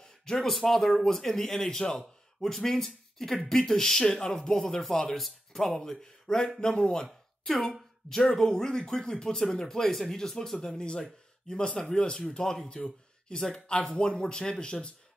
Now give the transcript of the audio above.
Jericho's father was in the NHL, which means he could beat the shit out of both of their fathers, probably, right? Number one. Two, Jericho really quickly puts him in their place, and he just looks at them and he's like, you must not realize who you're talking to. He's like, I've won more championships.